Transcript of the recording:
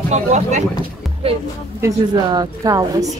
This is a car wash.